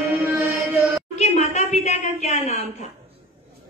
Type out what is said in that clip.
आपके माता पिता का क्या नाम था?